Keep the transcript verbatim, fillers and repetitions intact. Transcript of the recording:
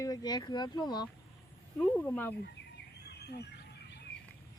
ကဲคือพวกหมอ ลูกก็มาบุ